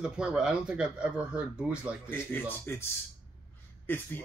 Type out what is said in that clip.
The point where I don't think I've ever heard boos like this. It's the